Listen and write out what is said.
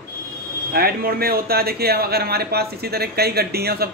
Add mode में होता है, देखिए अगर हमारे पास इसी तरह कई गड्डी हैं, सब।